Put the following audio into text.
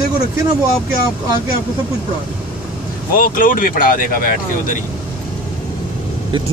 को रखे ना, वो आपके आप आके आपको सब कुछ पढ़ा दे। वो क्लाउड भी पढ़ा देगा बैठ के उधर ही।